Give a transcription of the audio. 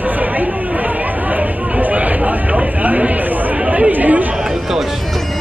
Touch.